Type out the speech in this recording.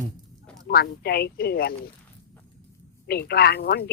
มั่นใจคืออันเลขล่างมัน